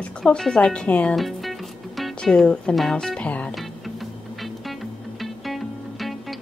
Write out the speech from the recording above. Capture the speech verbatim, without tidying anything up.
As close as I can to the mouse pad.